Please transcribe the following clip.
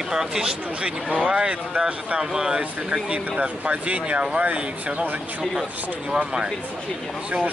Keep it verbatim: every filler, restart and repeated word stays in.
Практически уже не бывает, даже там, если какие-то даже падения, аварии, все равно уже ничего практически не ломается. Все.